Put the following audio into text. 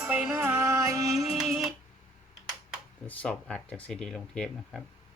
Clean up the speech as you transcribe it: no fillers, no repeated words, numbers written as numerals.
ไปไหน ทดสอบอัดจากซีดีลงเทปนะครับ